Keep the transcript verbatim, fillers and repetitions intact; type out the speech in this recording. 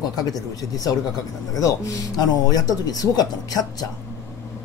がかけてるうち、実際俺がかけたんだけど、あのやった時にすごかったの、キャッチャー。